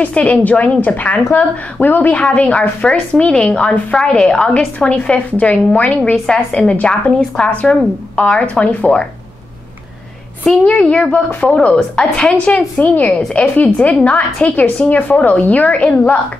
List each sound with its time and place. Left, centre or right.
0.0 s a woman's voice: left
10.6 s a woman's voice: centre